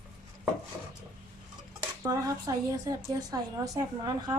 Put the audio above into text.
ตัวนะครับ ใส่เยอะแซ่บเยอะใส่น้อยแซ่บน้อยนะครับ